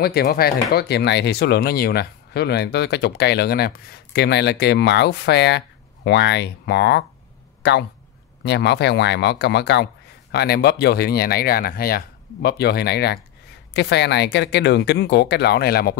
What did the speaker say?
Cái kìm mở phe thì có cái kìm này thì số lượng nó nhiều nè, số lượng này tới có chục cây lượng anh em. Kìm này là kìm mở phe ngoài mỏ cong nha, mở phe ngoài mở cong. Anh em bóp vô thì nó nhẹ nảy ra nè, thấy chưa? Bóp vô thì nảy ra. Cái phe này, cái đường kính của cái lỗ này là 1.